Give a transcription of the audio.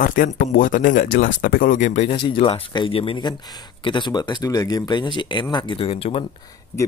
artian pembuatannya nggak jelas. Tapi kalau gameplaynya sih jelas. Kayak game ini kan kita coba tes dulu ya, gameplaynya sih enak gitu kan. Cuman game